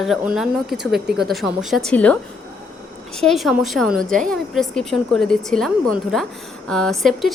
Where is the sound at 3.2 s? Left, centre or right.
Centre.